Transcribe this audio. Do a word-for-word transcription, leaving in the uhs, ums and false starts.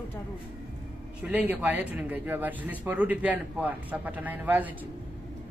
Utarudi. Shule ingekuwa yetu ningejua, but nisiporudi pia ni poa. Tutapata na university.